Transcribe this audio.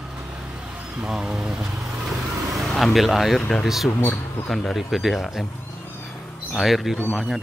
Mau ambil air dari sumur, bukan dari PDAM. Air di rumahnya.